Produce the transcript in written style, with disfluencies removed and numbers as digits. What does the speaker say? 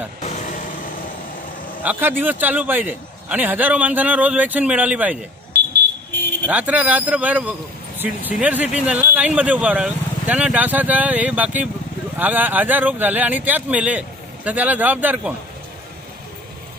अख्खा दिवस चालू पाहिजे आणि हजारो माणसांना रोज वॅक्सिन मिळाली पाहिजे. रात्र रात्रभर सिनियर सिटीजनला लाईनमध्ये उभा राहिलं, त्यांना डासाचा हे बाकी आजार रोग झाले आणि त्यात मेले, तर त्याला जबाबदार कोण?